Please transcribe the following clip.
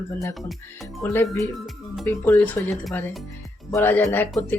করবেন না এখন, করলে বিপরীত হয়ে যেতে পারে, বলা যায় না। এক করতে।